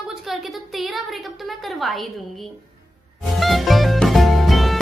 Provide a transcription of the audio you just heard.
कुछ करके तो तेरा ब्रेकअप तो मैं करवा ही दूंगी।